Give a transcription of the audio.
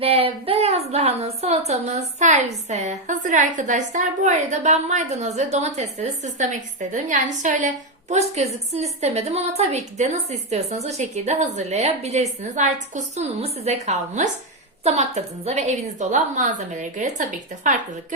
Ve beyaz lahana salatamız servise hazır arkadaşlar. Bu arada ben maydanoz ve domatesleri süslemek istedim. Yani şöyle boş gözüksün istemedim ama tabii ki de nasıl istiyorsanız o şekilde hazırlayabilirsiniz. Artık o sunumu size kalmış. Damak tadınıza ve evinizde olan malzemelere göre tabii ki de farklılık.